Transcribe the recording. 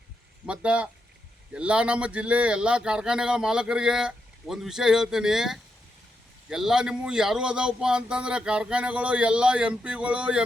ಮತ್ತು ಎಲ್ಲ ನಮ್ಮ ಜಿಲ್ಲೆ ಎಲ್ಲ ಕಾರ್ಖಾನೆಗಳ ಮಾಲಕರಿಗೆ ಒಂದು ವಿಷಯ ಹೇಳ್ತೀನಿ. ಎಲ್ಲ ನಿಮ್ಮ ಯಾರು ಅದಾವಪ್ಪ ಅಂತಂದ್ರೆ ಕಾರ್ಖಾನೆಗಳು ಎಲ್ಲ MPಗಳು.